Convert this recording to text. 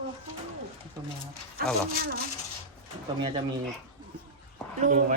ตัวเมียครับ อ้าวเหรอ ตัวเมียจะมี รู รูไว้